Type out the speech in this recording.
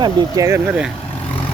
บีบแกเอิ้นก็ได้